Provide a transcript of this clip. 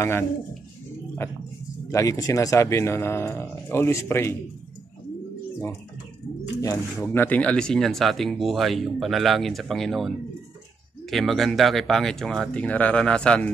At lagi kong sinasabi, no, na always pray. No? Yan, huwag nating alisin yan sa ating buhay, yung panalangin sa Panginoon. Kay maganda, kay pangit yung ating nararanasan.